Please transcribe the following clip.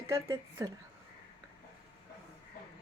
करते. चला.